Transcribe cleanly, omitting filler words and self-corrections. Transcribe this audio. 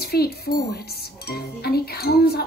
Feet forwards, and he comes up.